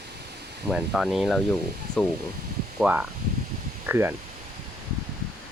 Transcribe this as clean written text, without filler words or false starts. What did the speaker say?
เหมือนตอนนี้เราอยู่สูงกว่า เขื่อน